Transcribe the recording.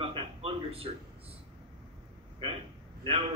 About that undersurface. Okay? Now we're